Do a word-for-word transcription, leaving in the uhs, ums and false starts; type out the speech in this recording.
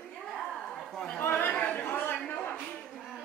I probably have. Oh, I like no.